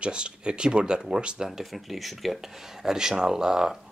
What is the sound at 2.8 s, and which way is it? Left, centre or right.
Speech, centre.